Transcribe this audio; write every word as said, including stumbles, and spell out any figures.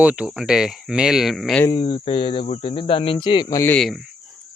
పోతు అంటే male male pay ఏదో పుట్టింది. దాని నుంచి మళ్ళీ.